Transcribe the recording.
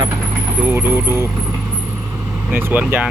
ดู ในสวนยาง